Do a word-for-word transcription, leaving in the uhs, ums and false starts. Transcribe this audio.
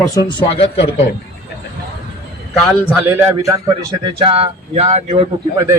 पासून स्वागत करतो. काल झालेल्या विधान परिषदेच्या या निवडणुकीमध्ये.